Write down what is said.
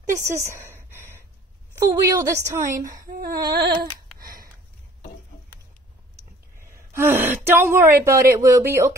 This is for real this time. Don't worry about it, Wilby.